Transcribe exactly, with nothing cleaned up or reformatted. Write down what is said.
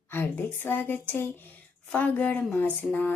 હાર્દિક સ્વાગત છે. ફાગણ માસના.